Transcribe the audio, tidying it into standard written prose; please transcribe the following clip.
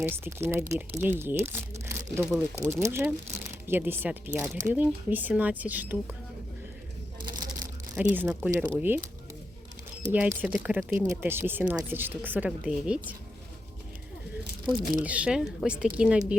Ось такий набір яєць до Великодня вже 55 гривень, 18 штук. Різнокольорові яйця декоративні теж 18 штук, 49. Побільше ось такий набір.